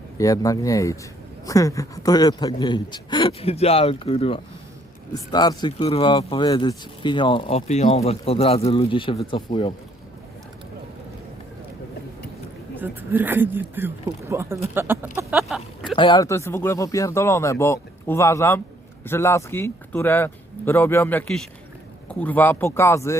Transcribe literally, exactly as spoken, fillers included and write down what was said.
Jednak nie idź. To jednak nie idź. Wiedziałem, kurwa. Wystarczy, kurwa, powiedzieć pinio- o pieniądzach, to od razu ludzie się wycofują. Zatworka nie było pana. Ej, ale to jest w ogóle popierdolone, bo uważam, że laski, które robią jakieś, kurwa, pokazy.